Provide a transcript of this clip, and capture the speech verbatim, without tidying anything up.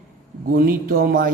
গুণিত।